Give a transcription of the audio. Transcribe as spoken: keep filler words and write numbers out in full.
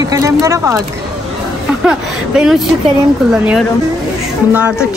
Kalemlere bak. Ben uçlu kalem kullanıyorum. Bunlar da.